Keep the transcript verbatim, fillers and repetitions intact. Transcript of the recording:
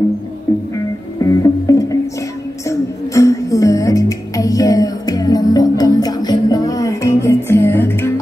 Look at you, 넌 못 감당해 날. You took.